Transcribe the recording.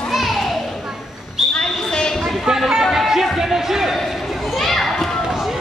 Behind you, Sage. Kendall, look at that. Shoot, Kendall, shoot.